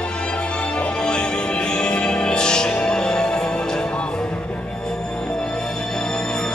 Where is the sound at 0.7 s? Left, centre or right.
Centre.